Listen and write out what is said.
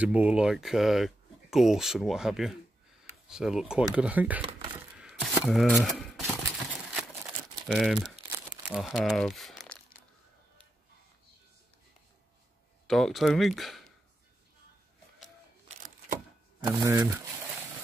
Are more like gorse and what have you. So they look quite good, I think. Then I have dark tone ink, and then